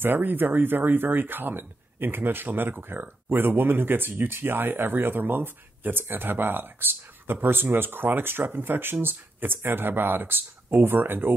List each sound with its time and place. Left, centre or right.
0.0 s speech: right